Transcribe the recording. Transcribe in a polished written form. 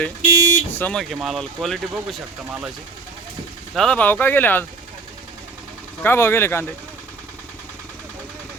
समक आहे मालाला, क्वालिटी बघू शकता मालाची. दादा, भाव काय गेले आज? काय भाव गेले कांदे?